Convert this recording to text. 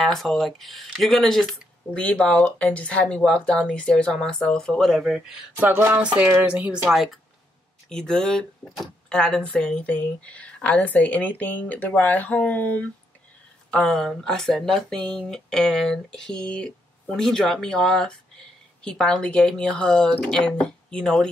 Asshole. Like, you're gonna just leave out and just have me walk down these stairs by myself or whatever. So I go downstairs and he was like, you good? And I didn't say anything. I didn't say anything the ride home. I said nothing. And when he dropped me off, he finally gave me a hug, and you know what he